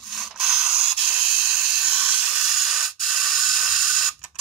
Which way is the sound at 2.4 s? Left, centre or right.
Centre.